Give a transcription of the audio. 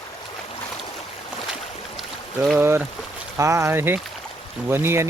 तर हा आहे वणी आणि.